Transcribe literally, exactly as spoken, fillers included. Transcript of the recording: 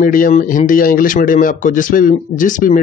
Medium, Hindi या English medium में आपको जिस भी जिस भी।